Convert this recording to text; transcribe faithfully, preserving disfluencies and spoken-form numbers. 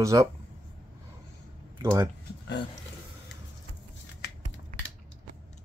Up. Go ahead. Yeah.